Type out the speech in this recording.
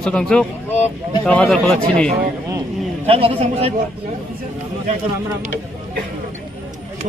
Sotangjok, da·o 30,000-ni.